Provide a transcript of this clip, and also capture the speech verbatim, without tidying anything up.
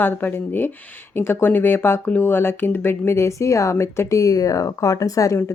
బాధపడింది. ఇంకా కొన్ని వేపాకులు అలా కింద బెడ్ మీద వేసి ఆ మెత్తటి కాటన్ శారీ ఉంటుంది.